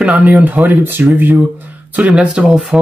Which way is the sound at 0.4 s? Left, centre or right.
Right.